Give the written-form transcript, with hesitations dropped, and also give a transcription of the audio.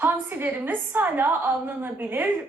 Hamsilerimiz hala avlanabilir.